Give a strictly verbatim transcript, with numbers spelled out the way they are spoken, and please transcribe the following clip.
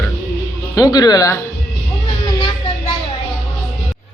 શું કર્યું એલા?